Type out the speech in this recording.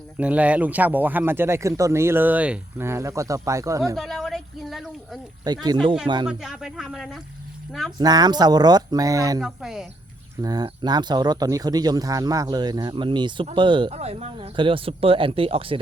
นั่นแหละลุงช่างบอกว่าให้มันจะได้ขึ้นต้นนี้เลยนะฮะแล้วก็ต่อไปก็ โอ้ เนี่ย ตอนเราก็ได้กินแล้วลุง ไปกินลูกมัน ก็จะเอาไปทำอะไรนะ น้ำ น้ำเสาวรสแมน กาแฟ นะฮะน้ำเสาวรสตอนนี้เขานิยมทานมากเลยนะฮะมันมีซูเปอร์ อร่อยมากนะ เขาเรียกว่า super antioxidant.